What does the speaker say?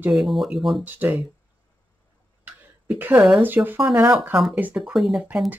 Doing and what you want to do. Because your final outcome is the Queen of Pentacles.